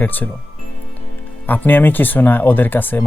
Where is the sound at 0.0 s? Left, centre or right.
Left.